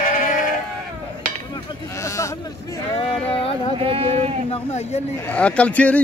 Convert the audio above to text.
ما عقلتيش على صاحبنا الكبير. راه الهضرة ديالو النغمة هي اللي عقلتي.